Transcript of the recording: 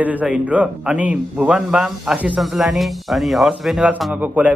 रहेछ इन्ट्रो। अनि भुवन बाम, आशिष चञ्चलानी अनि हर्ष बेनीवालसँगको कोल्याब।